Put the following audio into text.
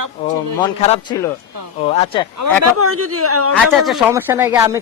ও, মন খারাপ ছিল। ও আচ্ছা, এখন আমার ব্যবহার যদি আচ্ছা আচ্ছা, সমস্যা নাই, আমি।